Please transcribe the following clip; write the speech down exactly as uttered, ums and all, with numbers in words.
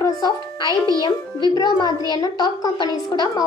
Microsoft, IBM, Wipro மாதிரியான top companies கூட.